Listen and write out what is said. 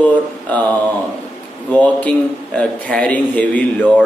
Walking, carrying heavy load.